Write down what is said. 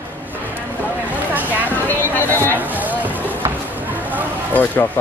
អូជាប់។